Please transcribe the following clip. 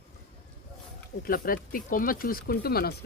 ఇట్లా ప్రతి కొమ్మ చూసుకుంటూ మనం.